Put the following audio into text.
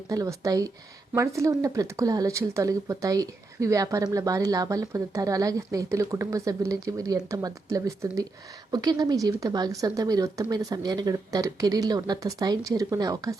ప్రయత్నాలు వస్తాయి. మనసులో ఉన్న ప్రతికూల ఆలోచనలు తొలగిపోతాయి. మీ వ్యాపారంలో భారీ లాభాలు పొందుతారు. అలాగే స్నేహితులు, కుటుంబ సభ్యుల నుంచి మీరు ఎంతో మద్దతు లభిస్తుంది. ముఖ్యంగా మీ జీవిత భాగస్వామితో మీరు ఉత్తమమైన సమయాన్ని గడుపుతారు. కెరీర్లో ఉన్నత స్థాయిని చేరుకునే అవకాశం.